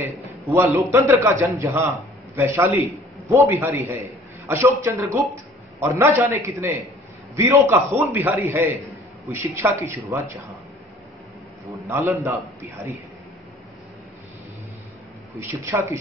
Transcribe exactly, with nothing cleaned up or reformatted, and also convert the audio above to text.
हुआ लोकतंत्र का जन्म जहां वैशाली, वो बिहारी है। अशोक चंद्रगुप्त और न जाने कितने वीरों का खून बिहारी है। हुई शिक्षा की शुरुआत जहां, वो नालंदा बिहारी है। हुई शिक्षा की।